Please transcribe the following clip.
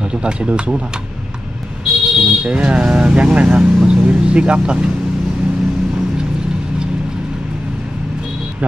Rồi chúng ta sẽ đưa xuống thôi. Thì mình sẽ gắn lên thôi, mình sẽ siết ốc thôi. Rồi.